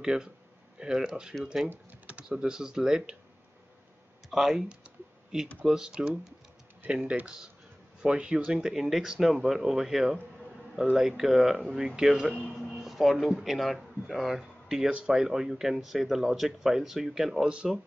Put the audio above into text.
Give here a few things. So this is let I equals to index. For using the index number over here, like we give for loop in our TS file, or you can say the logic file. So you can also